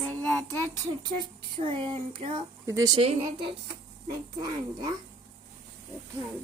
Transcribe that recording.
Böyle de tutup turuncu. Bir de şey Böyle de bir tane de. Bir tane.